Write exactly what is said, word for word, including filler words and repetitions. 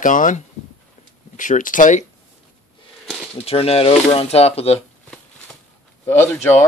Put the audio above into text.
On. Make sure it's tight. We'll turn that over on top of the, the other jar.